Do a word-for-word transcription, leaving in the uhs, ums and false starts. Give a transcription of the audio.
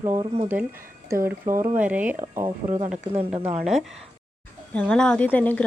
Floor മുതൽ third floor വരെ offer നടക്കുന്നുണ്ടെന്നാണ്. ഞങ്ങൾ ആദ്യം തന്നെ.